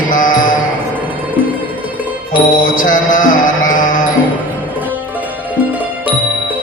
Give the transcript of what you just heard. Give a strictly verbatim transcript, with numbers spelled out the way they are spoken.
นาง โภชนานัง